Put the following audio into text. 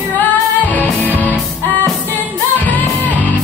Right, asking nothing.